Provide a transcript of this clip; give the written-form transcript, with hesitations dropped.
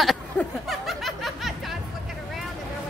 Don's looking around and they're